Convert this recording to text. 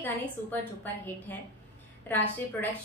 गाने super duper hit हैं। Rajshree production.